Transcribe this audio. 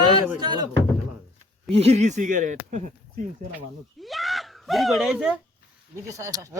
বিড়ি সিগারেট চিনছে না মানুষ। বিড়ি কয়টা আইছে? বিড়ি 5.5।